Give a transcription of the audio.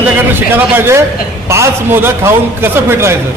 त्यांच्याकडनं शिकायला पाहिजे, 5 मोदक खाऊन कसं फिट राहायचं.